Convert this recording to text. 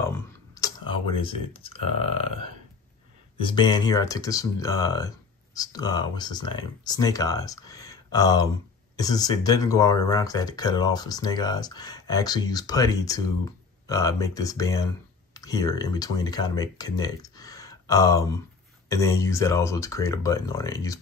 What is it? This band here, I took this from, what's his name? Snake Eyes. And since it doesn't go all the way around because I had to cut it off for Snake Eyes, I actually used putty to make this band here in between to kind of make it connect. And then use that also to create a button on it. Use